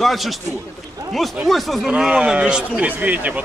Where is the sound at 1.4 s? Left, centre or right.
Centre.